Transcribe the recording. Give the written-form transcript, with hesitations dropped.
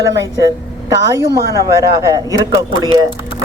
முதலமைச்சர் தாயுமானவராக இருக்கக்கூடிய.